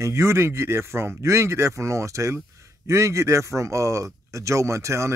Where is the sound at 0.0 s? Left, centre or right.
Right.